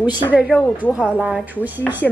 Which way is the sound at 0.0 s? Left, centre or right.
Right.